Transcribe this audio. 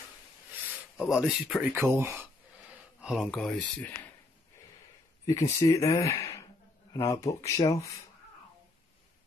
Oh, well, this is pretty cool. Hold on, guys. You can see it there on our bookshelf.